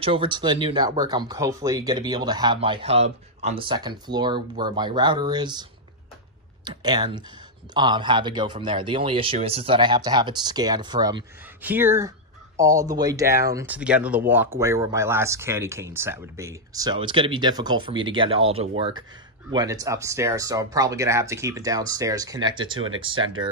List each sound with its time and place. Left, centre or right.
0.0 s speech: centre